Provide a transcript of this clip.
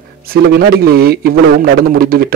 சில வினாடிகளிலேயே இவ்வளவும் நடந்து முடிந்துவிட்டது.